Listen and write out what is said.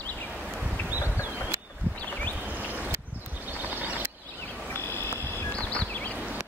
(no speech)